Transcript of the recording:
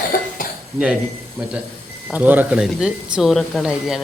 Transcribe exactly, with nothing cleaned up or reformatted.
ഇനി അരി, മറ്റേ ചോറക്കണ അരി. ഇത് ചോറക്കണ അരിയാണ്.